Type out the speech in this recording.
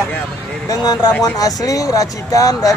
Dengan ramuan asli, racikan dari